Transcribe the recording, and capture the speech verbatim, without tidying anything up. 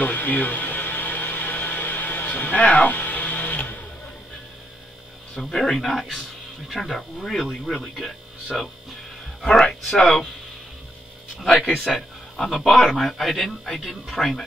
Really beautiful. So now, so very nice. They turned out really, really good. So, all right. So, like I said, on the bottom, I, I didn't, I didn't prime it.